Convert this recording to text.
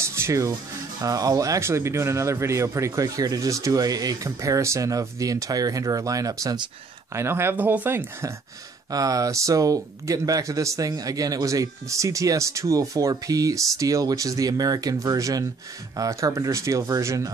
Two. I'll actually be doing another video pretty quick here to just do a comparison of the entire Hinderer lineup, since I now have the whole thing. So getting back to this thing, again, it was a CTS 204P steel, which is the American version, Carpenter steel version.